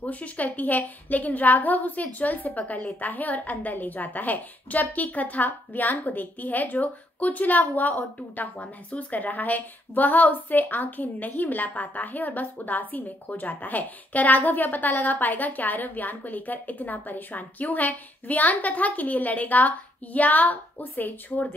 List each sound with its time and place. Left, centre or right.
0.0 s a woman's voice: left